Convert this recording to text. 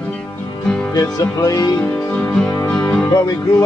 It's a place where we grew.